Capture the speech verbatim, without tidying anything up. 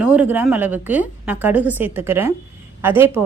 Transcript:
நூறு கிராம் அளவுக்கு நான் கடுகு சேர்த்துக்கிறேன். அதே போல்.